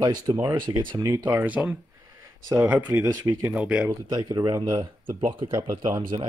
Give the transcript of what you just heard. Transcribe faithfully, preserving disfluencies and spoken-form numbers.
Place tomorrow, so get some new tires on. So hopefully this weekend I'll be able to take it around the, the block a couple of times and